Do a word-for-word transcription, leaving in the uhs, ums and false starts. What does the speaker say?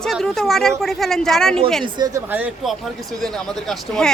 দ্রুত অর্ডার করে ফেলেন যারা নেবেন। বলতেছে যে ভাই, একটু অফার কিছু দেন আমাদের কাস্টমার। হ্যাঁ।